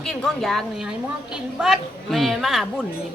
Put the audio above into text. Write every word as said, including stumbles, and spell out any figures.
กินของอย่างนี่ให้หมอกินเบิดแม่มาบุญนี่.